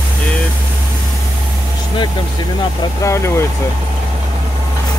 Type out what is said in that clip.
И шнеком семена протравливаются.